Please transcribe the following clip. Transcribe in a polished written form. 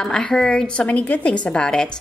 I heard so many good things about it.